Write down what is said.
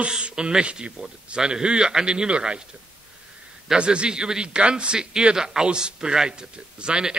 Und mächtig wurde, seine Höhe an den Himmel reichte, dass er sich über die ganze Erde ausbreitete, seine